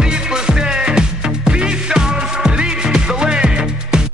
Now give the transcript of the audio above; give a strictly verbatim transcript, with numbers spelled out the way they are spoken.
People say these sounds lead the way.